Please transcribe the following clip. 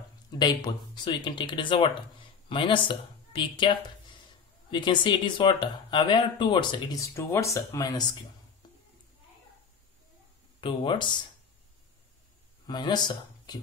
Dipole. So you can take it as a what? Minus p cap. We can say it is what? Aware towards, it is towards minus q. Towards minus q.